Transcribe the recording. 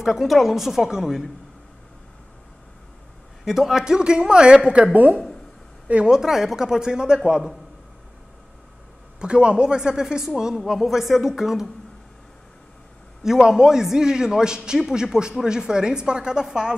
Ficar controlando, sufocando ele. Então, aquilo que em uma época é bom, em outra época pode ser inadequado. Porque o amor vai se aperfeiçoando, o amor vai se educando. E o amor exige de nós tipos de posturas diferentes para cada fase.